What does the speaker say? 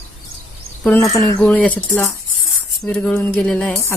पूर्णपणे गूळ याच्यातला विरघळून गेलेला आहे.